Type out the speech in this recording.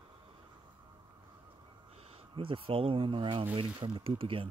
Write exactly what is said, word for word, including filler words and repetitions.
Look, they're following him around, waiting for him to poop again.